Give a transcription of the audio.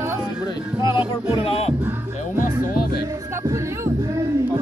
Segura aí. Vai lá, borboleta lá, ó. É uma só, velho. Escapuliu.